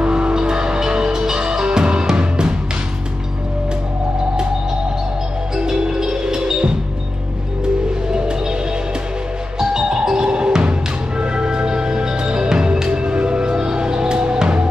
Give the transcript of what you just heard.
(no speech)